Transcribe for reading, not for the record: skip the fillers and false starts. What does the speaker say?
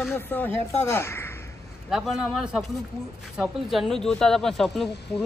અમે હેરતા હતા. લા પણ અમારું સપનું ચંદનું જોતા હતા, પણ સપનું પૂરું.